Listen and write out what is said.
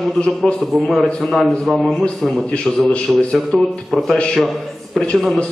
Дуже просто, бо ми раціонально з вами мислимо, ті, що залишилися тут, про те, що причина.